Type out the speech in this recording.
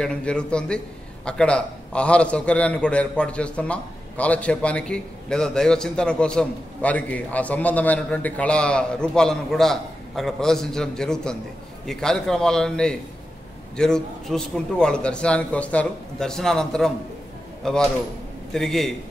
చేయడం జరుగుతుంది. అక్కడ ఆహార సౌకర్యాన్ని కూడా ఏర్పాటు చేస్తున్నాం. కాలక్షేపానికి లేదా దైవ చింతన కోసం వారికి ఆ సంబంధమైనటువంటి కళా రూపాలను కూడా అక్కడ ప్రదర్శించడం జరుగుతుంది. ఈ కార్యక్రమాలన్నీ చూసుకుంటూ వాళ్ళు దర్శనానికి వస్తారు. దర్శనానంతరం వారు తిరిగి